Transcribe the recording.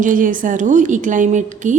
Enjoy చేశారు ఈ క్లైమేట్కి.